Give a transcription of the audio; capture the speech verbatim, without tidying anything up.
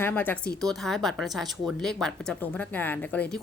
มาจาก สี่ ตัวท้ายบัตรประชาชน เลขบัตรประจำตัวพนักงานในกรณีที่